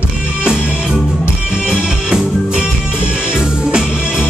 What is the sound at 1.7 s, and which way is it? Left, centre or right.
Music, centre.